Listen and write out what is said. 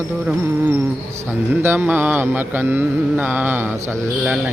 మధురం సందమామ కన్నా. సల్లనై.